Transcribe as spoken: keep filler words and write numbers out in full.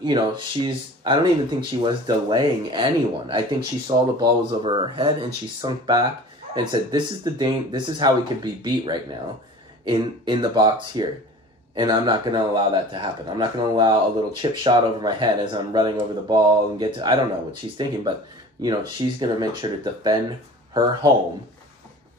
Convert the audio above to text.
You know, she's, I don't even think she was delaying anyone. I think she saw the ball was over her head and she sunk back and said, this is the dang, this is how we can be beat right now in, in the box here. And I'm not gonna allow that to happen. I'm not gonna allow a little chip shot over my head as I'm running over the ball and get to, I don't know what she's thinking, but, you know, she's gonna make sure to defend her home.